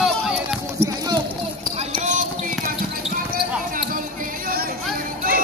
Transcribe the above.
Ayan na po si Ayop. Ayop, pinasa kay Father, pinasa ulit kay Ayop.